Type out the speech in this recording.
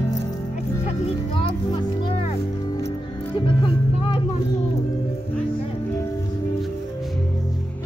That's a technique dogs must learn to become 5 months old.